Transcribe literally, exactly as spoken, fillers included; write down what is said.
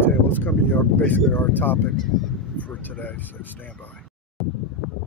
Table. It's gonna be our, basically our topic for today, so stand by.